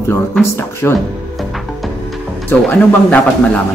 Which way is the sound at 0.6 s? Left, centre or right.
Left.